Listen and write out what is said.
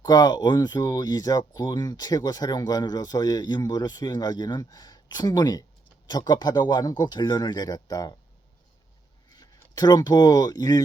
국가 원수이자 군 최고사령관으로서의 임무를 수행하기는 충분히 적합하다고 하는 그 결론을 내렸다. 트럼프